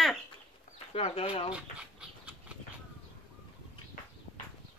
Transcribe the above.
อยากจะเอา